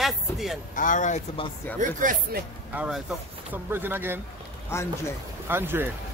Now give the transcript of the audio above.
Sebastian. All right, Sebastian. Request me. All right, so some bridging again. Andre. Andre.